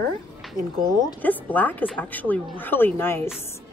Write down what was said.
In gold. This black is actually really nice.